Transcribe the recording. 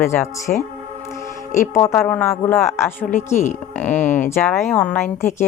যাচ্ছে। এই প্রতারণাগুলো আসলে কি, যারাই অনলাইন থেকে।